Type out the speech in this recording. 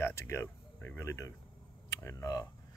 Got to go. They really do. And